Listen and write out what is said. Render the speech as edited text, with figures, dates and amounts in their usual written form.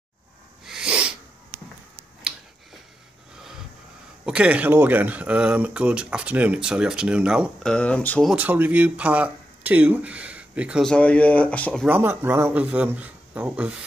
Okay, hello again. Good afternoon. It's early afternoon now. So hotel review part 2, because I sort of ran out of